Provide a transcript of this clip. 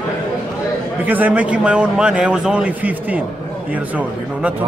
Because I'm making my own money. I was only 15 years old, you know, not.